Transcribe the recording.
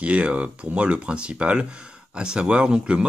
Qui est pour moi le principal, à savoir donc le mode.